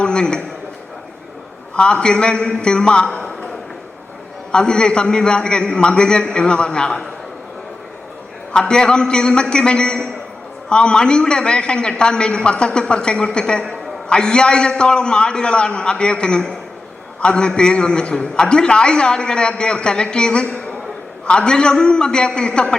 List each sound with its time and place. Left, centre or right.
0.0 s a sound: centre
1.7 s a man's voice: centre
4.5 s a man's voice: centre
8.5 s a man's voice: centre